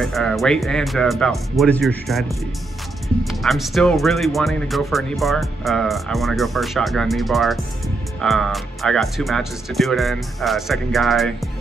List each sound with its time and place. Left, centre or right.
0.0 s speech: centre